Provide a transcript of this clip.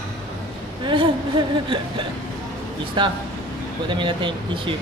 You stuff. Put them in a tissue.